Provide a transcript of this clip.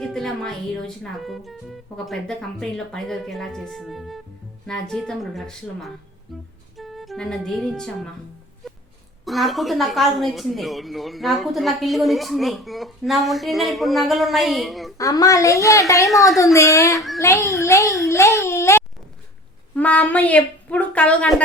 చేతులమ్మా ఈరోజు నాకు ఒక పెద్ద కంపెనీలో పని దొరికేలా చేసింది. నా జీతం 2 లక్షలమ్మా. నన్ను దీవించమ్మా. నా కూతురు నా కారు కొనిచ్చింది, నా కూతురు నాకు ఇల్లు కొనిచ్చింది, నా ఒంటి నిండా ఇప్పుడు నగలున్నాయి. అమ్మా లేయే, టైం అవుతుంది, లే లే లే లే. మా అమ్మ ఎప్పుడు కలగంట.